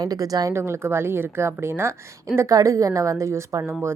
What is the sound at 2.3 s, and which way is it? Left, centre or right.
A woman's voice, right.